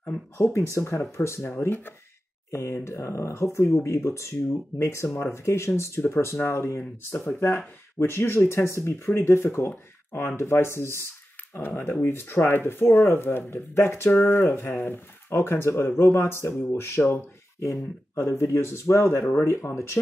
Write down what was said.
I'm hoping, some kind of personality, and hopefully we'll be able to make some modifications to the personality and stuff like that, which usually tends to be pretty difficult on devices that we've tried before. I've had the Vector, I've had all kinds of other robots that we will show in other videos as well that are already on the channel.